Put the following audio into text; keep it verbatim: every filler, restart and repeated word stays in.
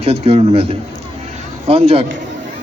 Görülmedi. Ancak